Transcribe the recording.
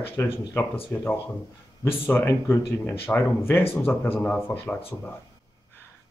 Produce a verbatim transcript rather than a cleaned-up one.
Und ich glaube, das wird auch bis zur endgültigen Entscheidung, wer ist unser Personalvorschlag, zu bleiben.